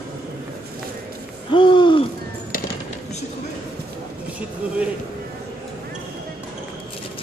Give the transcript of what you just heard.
J'ai trouvé.